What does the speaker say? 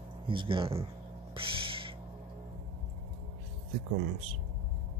He's gotten thickums.